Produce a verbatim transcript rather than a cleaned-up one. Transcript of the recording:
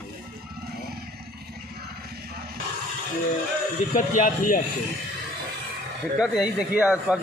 दिक्कत क्या थी आपको? दिक्कत यही देखिए, आसपास।